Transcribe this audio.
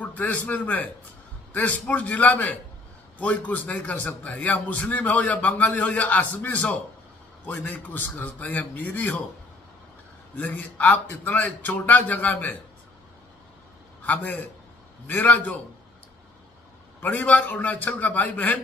तेजपुर में, तेजपुर जिला में कोई कुछ नहीं कर सकता है। या मुस्लिम हो या बंगाली हो या आसमीस हो, कोई नहीं कुछ कर सकता, या मीरी हो। लेकिन आप इतना एक छोटा जगह में हमें, मेरा जो परिवार अरुणाचल का भाई बहन।